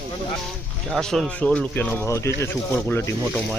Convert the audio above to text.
416 રૂપિયાનો ભાવ થયો છે. સુપર ક્વોલિટી મોટો માલ.